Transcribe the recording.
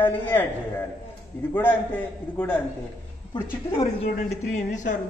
Add చేయాలి. ఇది కూడా అంతే, ఇది కూడా అంతే. ఇప్పుడు చిట్ట చివరికి చూడండి, 3 ఎన్నిసార్లు?